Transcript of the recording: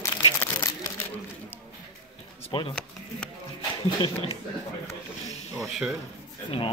Spoiler. Oh, schön.